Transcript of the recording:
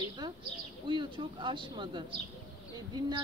Da bu yıl çok aşmadı. Dinlen.